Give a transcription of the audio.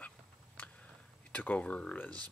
He took over as